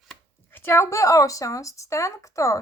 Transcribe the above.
Chciałby osiąść ten ktoś.